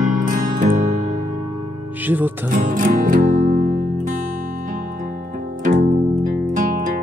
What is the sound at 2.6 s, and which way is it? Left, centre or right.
Music, right.